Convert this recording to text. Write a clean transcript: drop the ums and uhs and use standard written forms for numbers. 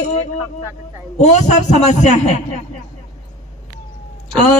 वो सब समस्या है। और।